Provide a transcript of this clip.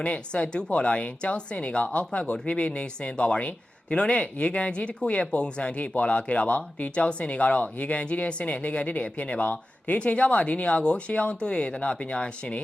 နဲ့ဆက်တူးဖော်လာရင်ကျောက်ဆင့်တွေကအောက်ဘက်ကိုတဖြည်းဖြည်းနေဆင်းသွားပါတယ်။ဒီလိုနဲ့ရေကန်ကြီးတစ်ခုရဲ့ပုံစံထိပေါ်လာခဲ့တာပါ။ဒီကျောက်ဆင့်တွေကတော့ရေကန်ကြီးတဲ့ဆင်းတဲ့လှေကားထစ်တွေအဖြစ်နဲ့ပါ။ဒီအချိန်ကျမှဒီနေရာကိုရှေးဟောင်းသုတေသနပညာရှင်တွေ